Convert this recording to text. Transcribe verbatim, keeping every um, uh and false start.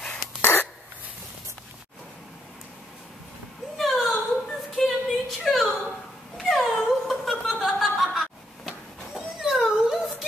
No, this can't be true. No. No, this